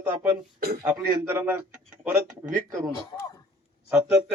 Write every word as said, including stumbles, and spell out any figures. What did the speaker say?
आपण आपली यंत्रणा परत वीक करू नका. सातत्य.